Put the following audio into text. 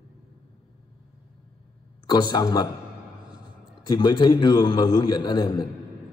Có sáng mặt thì mới thấy đường mà hướng dẫn anh em mình.